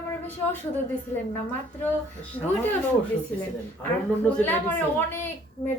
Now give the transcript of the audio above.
আমার বেশি ওষুধও দিছিলেন না, মাত্র দুইটা ওষুধ দিছিলেন। আর অন্যান্য যে আমার অনেক।